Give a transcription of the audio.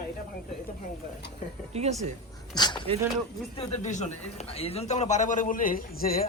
ঠিক আছে, এটা হলো মিস্ত্রিদের ডিসিশন। এই জন্য তো আমরা বারে বারে বলি যে।